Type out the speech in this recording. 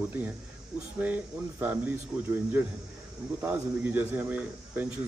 होती हैं, उसमें उन फैमिलीज़ को जो इंजर्ड हैं उनको ता ज़िंदगी जैसे हमें पेंशन।